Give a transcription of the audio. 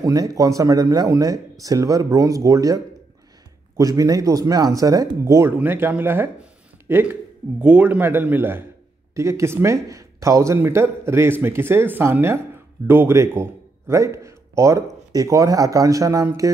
उन्हें कौन सा मेडल मिला? उन्हें silver, bronze, gold या कुछ भी नहीं? तो उसमें आंसर है गोल्ड। उन्हें क्या मिला है? एक गोल्ड मेडल मिला है, ठीक है। किसमें? 1000 मीटर रेस में। किसे? सान्या डोगरे को, राइट। और एक और है आकांक्षा नाम के।